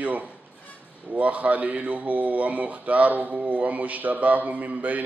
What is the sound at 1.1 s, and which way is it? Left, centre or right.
Mantra, right.